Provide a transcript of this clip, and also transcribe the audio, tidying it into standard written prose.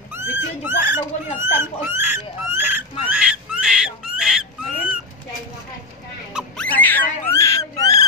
វាទាញច្រវាក់ទៅវិញឡើងតឹងបង វាអត់មកចង់មានចែកមកឲ្យឆ្កែ ឆ្កែនេះវា។